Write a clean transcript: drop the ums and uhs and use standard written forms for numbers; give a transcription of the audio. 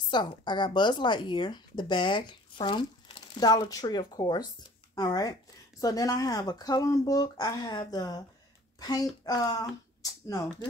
So I got Buzz Lightyear, the bag from Dollar Tree, of course. All right. So then I have a coloring book. I have the paint, no, this